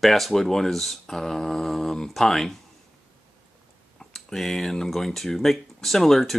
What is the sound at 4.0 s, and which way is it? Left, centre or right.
Speech, centre.